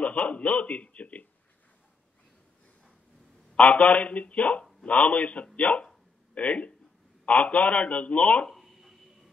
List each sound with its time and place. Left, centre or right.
0.0 s a man's voice: left
3.5 s a man's voice: left
8.5 s a sound: centre